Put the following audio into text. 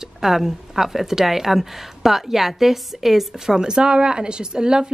Outfit of the day. But yeah, this is from Zara and it's just a lovely